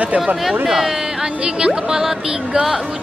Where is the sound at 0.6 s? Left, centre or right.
Centre.